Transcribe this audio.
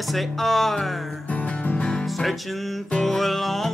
SAR, searching for a long.